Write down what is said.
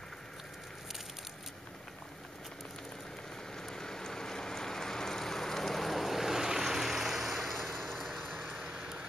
(no speech)